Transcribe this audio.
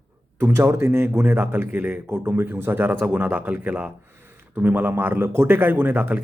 तुमच्यावर तिने गुन्हे दाखल केले, कौटुंबिक हिंसाचाराचा गुन्हा दाखल केला, तुम्ही मला मारलं, खोटे काही गुन्हे दाखल.